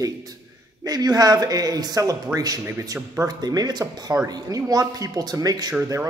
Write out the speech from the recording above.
Date. Maybe you have a celebration, maybe it's your birthday, maybe it's a party, and you want people to make sure they're